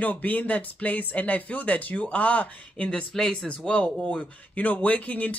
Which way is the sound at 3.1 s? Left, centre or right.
Centre.